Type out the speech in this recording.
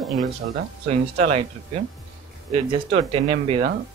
உங்களுக்கு சொல்கிறேன். So install ஆகிட்டுருக்கு. இது ஜஸ்ட் ஒரு 10 MB தான்.